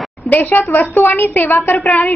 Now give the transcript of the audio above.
देशात वस्तू आणि सेवा कर प्रणाली.